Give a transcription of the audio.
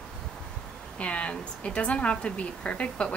And it doesn't have to be perfect, but what